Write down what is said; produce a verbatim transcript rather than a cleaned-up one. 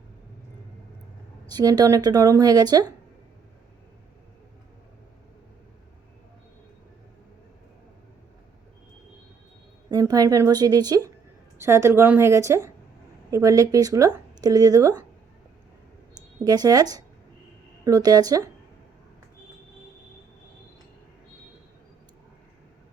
চিকেনটা অনেকটা নরম হয়ে গেছে। আমি ফ্রাইং প্যান বসিয়ে দিয়েছি, সাদা তেল গরম হয়ে গেছে। এবার লেগ পিসগুলো তেলে দিয়ে দেবো। গ্যাসে আজ লোতে আছে।